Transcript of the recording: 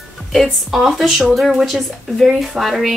It's off the shoulder, which is very flattering.